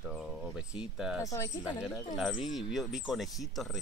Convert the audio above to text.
Ovejitas. Las ovejitas, las vi, vi conejitos.